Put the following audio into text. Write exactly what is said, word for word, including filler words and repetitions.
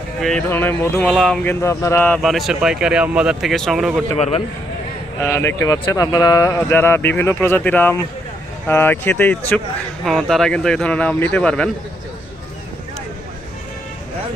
এই ধরনের মধুমালা আম কিন্তু আপনারা বানেশ্বর পাইকারি আম বাজার থেকে সংগ্রহ করতে পারবেন। আহ, দেখতে পাচ্ছেন আপনারা যারা বিভিন্ন প্রজাতির আম আহ, খেতে ইচ্ছুক আহ, তারা কিন্তু এই ধরনের আম নিতে পারবেন।